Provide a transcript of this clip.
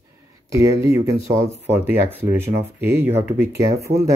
Clearly you can solve for the acceleration of A. You have to be careful.